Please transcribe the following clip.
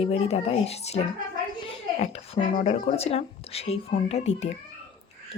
Delivery দাদা এসেছিলেন, একটা ফোন অর্ডার করেছিলাম, তো সেই ফোনটা দিতে। তো।